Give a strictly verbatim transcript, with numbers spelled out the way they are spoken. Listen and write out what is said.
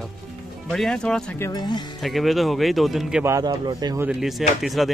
बढ़िया है, थोड़ा थके हुए हैं। थके हुए तो हो गई, दो दिन के बाद आप लौटे हो दिल्ली से और तीसरा दिन।